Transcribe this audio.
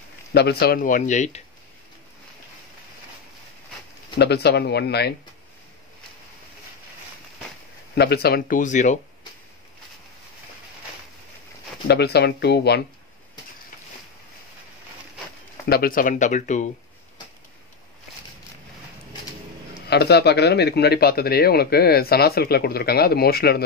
7718, 7719, 7720, 7721, 7722. அடுத்ததாக பார்க்குறது நம்ம இதுக்கு முன்னாடி பார்த்ததுலேயே உங்களுக்கு சனா சில்கில் கொடுத்துருக்காங்க. அது மோஸ்ட்ல இருந்தது.